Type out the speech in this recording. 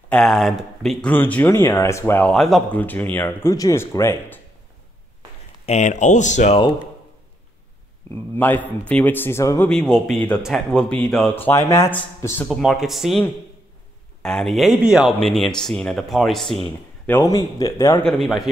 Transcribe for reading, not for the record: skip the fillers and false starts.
And Gru Jr. as well. I love Gru Jr. Gru Jr. is great. And also, my favorite scenes of the movie will be the climax, the supermarket scene, and the ABL minion scene and the party scene. They are going to be my favorite.